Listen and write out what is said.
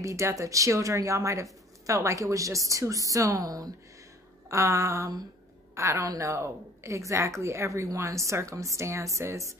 Death of children. Y'all might have felt like it was just too soon. I don't know exactly everyone's circumstances.